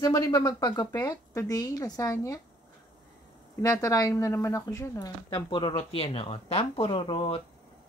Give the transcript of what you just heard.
Gusto mo rin ba magpagupit today, lasagna? Tinatarayan mo na naman ako dyan, ah. Tampurorot yan, oh. Tampurorot.